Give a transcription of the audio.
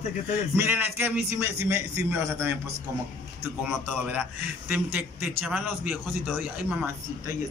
¿Qué te decía? Miren, es que a mí sí me, o sea, también pues como todo, ¿verdad? Te echaban los viejos y todo, y ay, mamacita, y